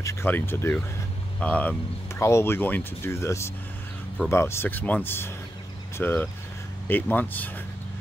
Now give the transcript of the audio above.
Cutting to do. I'm probably going to do this for about 6 months to 8 months.